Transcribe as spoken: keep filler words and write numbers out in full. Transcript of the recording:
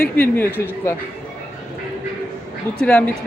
Pek bilmiyor çocuklar. Bu tren bitmez.